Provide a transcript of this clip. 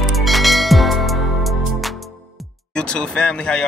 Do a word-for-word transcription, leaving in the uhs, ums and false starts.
YouTube family, how y'all